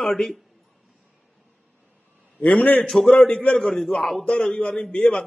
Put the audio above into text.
2:30. એમણે છોકરાઓ ડિક્લેર કરી દીધું, આવતા રવિવારની 2 વાગે.